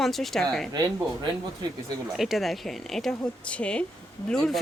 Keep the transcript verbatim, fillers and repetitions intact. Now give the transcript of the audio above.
পঞ্চাশ টাকায়। Rainbow rainbow three piece এগুলো। এটা দেখেন, এটা হচ্ছে ব্লুর।